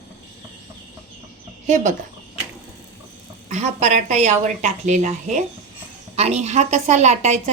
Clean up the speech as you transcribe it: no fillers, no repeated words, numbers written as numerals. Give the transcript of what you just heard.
हे बघा, हा पराठा यावर टाकलेला आहे आणि हा कसा लाटायचा.